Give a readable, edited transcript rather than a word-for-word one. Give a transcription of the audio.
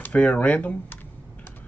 Fair random.